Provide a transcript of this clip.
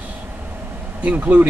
including